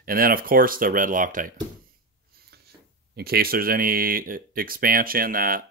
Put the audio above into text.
And then, of course, the red Loctite. In case there's any expansion that